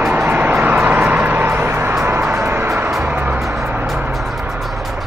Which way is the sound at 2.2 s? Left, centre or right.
Right.